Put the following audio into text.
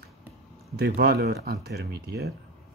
Des valeurs intermédiaires.